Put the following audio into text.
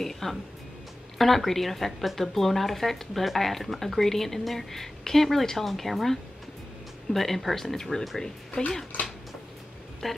Or not gradient effect, but the blown out effect, but I added a gradient in there. Can't really tell on camera, but in person it's really pretty. But yeah, that